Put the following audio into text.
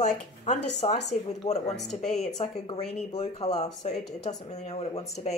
Like undecisive with what it wants to be. It's like a greeny blue color, so it doesn't really know what it wants to be.